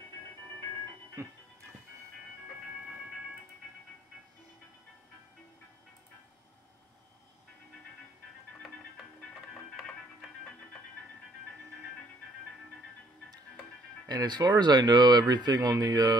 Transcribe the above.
And as far as I know, everything on the